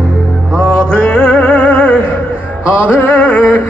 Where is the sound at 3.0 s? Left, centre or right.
Left.